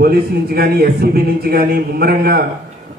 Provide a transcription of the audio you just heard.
Police నుంచి కానీ SCB నుంచి కానీ ముమ్మరంగా.